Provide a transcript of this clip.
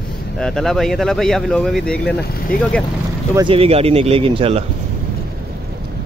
तला भाई है, तला भाई आप लोगों में भी देख लेना, ठीक हो गया। तो बस ये भी गाड़ी निकलेगी इंशाल्लाह।